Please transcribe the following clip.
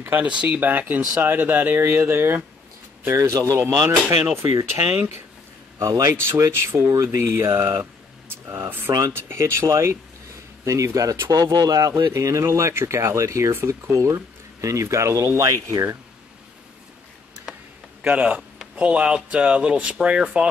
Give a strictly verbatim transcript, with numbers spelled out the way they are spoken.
You kind of see back inside of that area there. There's a little monitor panel for your tank, a light switch for the uh, uh, front hitch light. Then you've got a twelve volt outlet and an electric outlet here for the cooler. And then you've got a little light here. Got a pull out uh, little sprayer faucet.